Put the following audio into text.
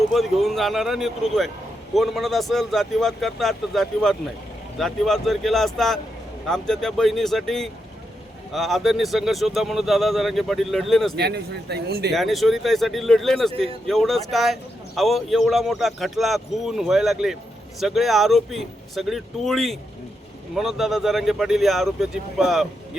सोबत घेऊन जाणारा नेतृत्व आहे. कोण म्हणत असेल जातीवाद करतात, तर जातीवाद नाही. जातीवाद जर केला असता आमच्या त्या बहिणीसाठी आदरणीय संघर्षयोद्धा म्हणून दादा जरांगे पाटील लढले नसते, ज्ञानेश्वरीताईसाठी लढले नसते. एवढंच काय, अहो एवढा मोठा खटला खून व्हायला लागले, सगळे आरोपी, सगळी टोळी म्हणून दादा जरांगे पाटील या आरोपीची.